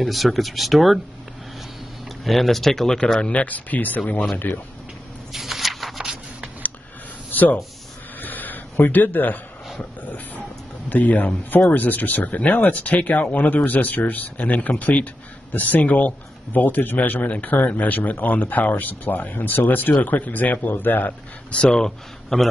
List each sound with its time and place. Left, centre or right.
0.0 s speech: centre
2.2 s speech: centre; by 4.3 s left
5.3 s a sound: centre
7.2 s speech: left
8.2 s a sound: left
9.8 s speech: left
21.5 s speech: left
21.7 s speech: centre